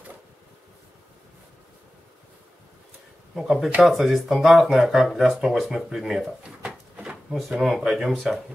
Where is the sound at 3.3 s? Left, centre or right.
Centre.